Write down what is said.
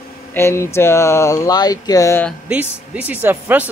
And this is the first.